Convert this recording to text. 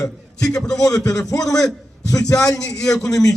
Тільки проводити реформи соціальні і економічні.